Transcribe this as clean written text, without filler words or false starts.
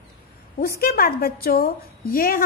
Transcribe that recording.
उसके बाद बच्चों ये।